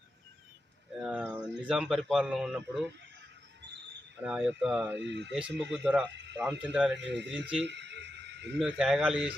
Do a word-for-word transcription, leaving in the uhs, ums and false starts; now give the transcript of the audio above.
ఆ, నిజాం పరిపాలన ఉన్నప్పుడు మన యొక్క ఈ దేశముఖు దొర రామచంద్రారెడ్డిని ఎదిరించి ఎన్నో త్యాగాలు చేసి.